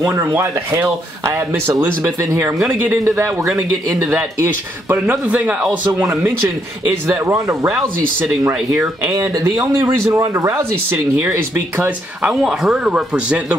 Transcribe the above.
Wondering why the hell I have Miss Elizabeth in here. I'm going to get into that. We're going to get into that ish. But another thing I also want to mention is that Ronda Rousey's sitting right here, and the only reason Ronda Rousey's sitting here is because I want her to represent the